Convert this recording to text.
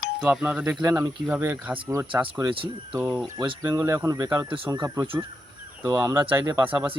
তো আপনারা দেখলেন আমি কিভাবে ঘাসগুলোর চাষ করেছি। তো ওয়েস্ট বেঙ্গলে এখন বেকারত্বের সংখ্যা প্রচুর, তো আমরা চাইলে পাশাপাশি।